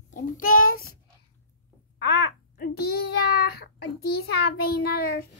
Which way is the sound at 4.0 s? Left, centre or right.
Left.